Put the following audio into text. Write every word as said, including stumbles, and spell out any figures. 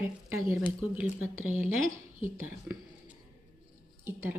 ಕರೆಕ್ಟಾಗಿರಬೇಕು ಬಿಲ್ಪತ್ರೆ ಎಲೆ ಈ ಥರ ಈ ಥರ.